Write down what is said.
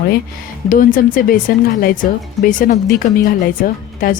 2 चमचे बेसन घालायचं, बेसन अगदी कमी घालायचं. त्याच.